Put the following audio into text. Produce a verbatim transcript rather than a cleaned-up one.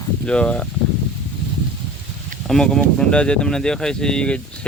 જો અમુક અમુક ડુંડા જે તમને દેખાય છે એ.